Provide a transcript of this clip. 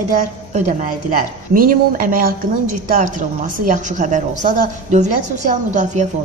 Qədər ödəməlidirlər. Minimum əmək haqqının ciddi artırılması yaxşı xəbər olsa da, Dövlət Sosial Müdafiə Fondu.